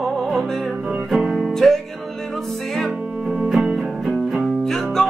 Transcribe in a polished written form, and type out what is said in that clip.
Taking a little sip. Just